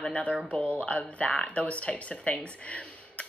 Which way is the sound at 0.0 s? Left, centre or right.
Left.